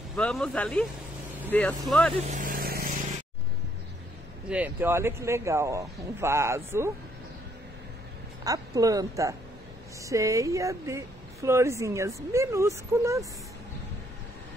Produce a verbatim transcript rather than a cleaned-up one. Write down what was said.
Vamos ali ver as flores? Gente, olha que legal, ó. Um vaso. A planta cheia de florzinhas minúsculas.